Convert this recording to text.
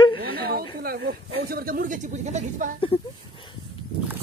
ଆଉଥିଲା ଗୋ। ଆଉଛେ ବୋଲକେ ମୁଡ଼କେ ଚିପୁଛି, କେନ୍ତା ଘିଚବା?